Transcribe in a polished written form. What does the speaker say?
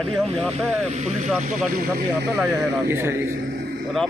गाड़ी हम यहाँ पे पुलिस रात को गाड़ी उठा के यहाँ पे लाए हैं रात को। और आप।